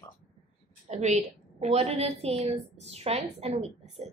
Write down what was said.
Agreed. What are the team's strengths and weaknesses?